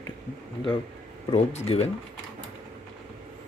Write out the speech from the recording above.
The probes given.